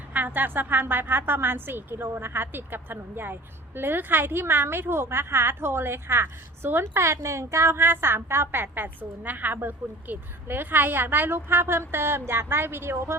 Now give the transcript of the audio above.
ห่างจากสะพานบายพาสประมาณ 4 กิโลนะคะ ติดกับถนนใหญ่ หรือใครที่มาไม่ถูกนะคะ โทรเลยค่ะ 0819539880 นะคะ เบอร์คุณกิตหรือใครอยากได้รูปภาพเพิ่มเติม อยากได้วิดีโอเพิ่ม